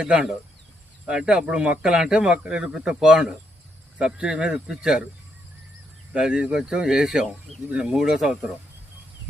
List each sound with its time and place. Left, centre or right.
0.0 s a man's voice: centre
6.1 s a man's voice: centre